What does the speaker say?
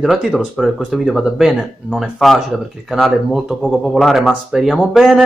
Dal titolo, spero che questo video vada bene, non è facile perché il canale è molto poco popolare, ma speriamo bene.